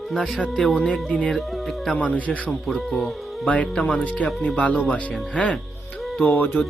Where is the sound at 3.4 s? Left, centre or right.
Left.